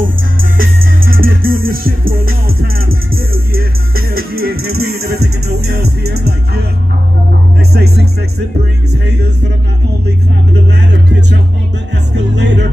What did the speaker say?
Been doing this shit for a long time. Hell yeah, and we ain't never taking no L's here. I'm like, yeah. They say success, it brings haters, but I'm not only climbing the ladder, bitch, I'm on the escalator.